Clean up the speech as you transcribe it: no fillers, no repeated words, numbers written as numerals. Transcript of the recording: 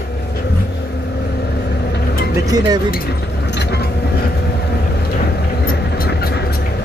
Lechin ebin.